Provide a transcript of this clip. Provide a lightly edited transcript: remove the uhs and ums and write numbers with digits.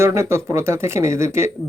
ধরনের তৎপরতা থেকে নিজেদেরকে।